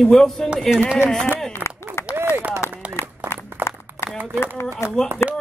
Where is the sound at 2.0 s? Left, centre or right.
Left.